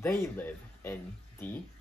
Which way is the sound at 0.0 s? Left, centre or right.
Centre.